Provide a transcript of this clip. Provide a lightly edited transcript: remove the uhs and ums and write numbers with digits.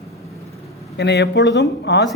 என்னை எப்பொழுதும்.